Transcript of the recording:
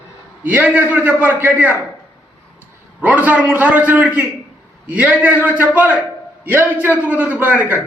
ఏం చేసినా చెప్పాలి కేటీఆర్. 2 సార్లు 3 సార్లు వచ్చిన వీడికి ఏం చేసినా చెప్పాలి. ఏమి ఇచ్చిన తుంగతుర్తి ప్రజానికానికి.